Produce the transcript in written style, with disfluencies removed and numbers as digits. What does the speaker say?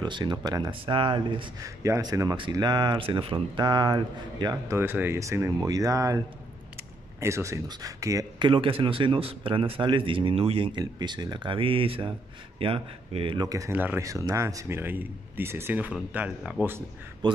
Los senos paranasales, ¿ya? Seno maxilar, seno frontal, ¿ya? Todo eso de ahí, seno etmoidal, esos senos. ¿Qué es lo que hacen los senos paranasales? Disminuyen el peso de la cabeza, ¿ya? Lo que hacen la resonancia, mira, ahí dice seno frontal, la voz.